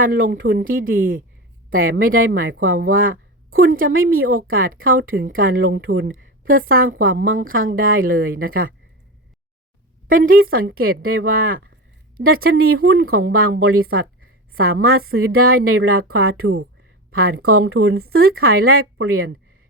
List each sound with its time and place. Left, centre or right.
0.0 s a woman's voice: right
10.1 s speech: right
10.8 s a woman's voice: right
11.3 s speech: right
12.2 s a woman's voice: right